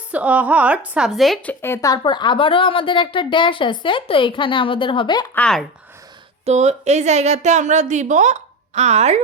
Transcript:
Hot subject, তারপর আবারও আমাদের একটা ড্যাশ আছে, তো এখানে আমাদের হবে আর। তো এই জায়গাতে আমরা দিব আর।